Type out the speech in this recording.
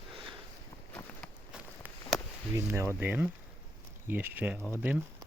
Він не один, є ще один.